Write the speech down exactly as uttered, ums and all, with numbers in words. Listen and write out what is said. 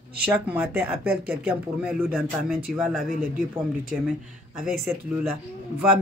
Chaque matin, appelle quelqu'un pour mettre l'eau dans ta main. Tu vas laver les deux paumes de tes mains avec cette eau-là. Va.